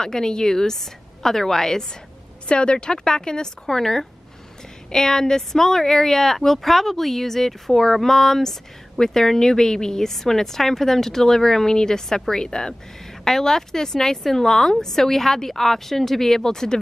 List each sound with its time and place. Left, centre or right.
0.0 s speech: left
2.4 s speech: left; by 16.7 s centre